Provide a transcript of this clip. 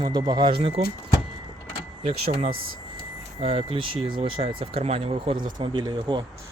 До багажнику. Якщо в нас ключі залишаються в кармані, ми виходимо з автомобіля, його.